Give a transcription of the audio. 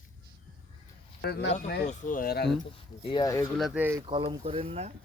করেন না আপনি? ইয়া, এগুলাতে কলম করেন না?